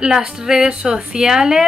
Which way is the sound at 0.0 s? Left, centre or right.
Centre.